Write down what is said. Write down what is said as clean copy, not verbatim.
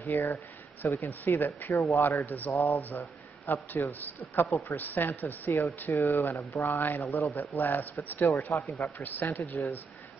Here. So we can see that pure water dissolves up to a couple percent of CO2 and a brine a little bit less, but still we're talking about percentages.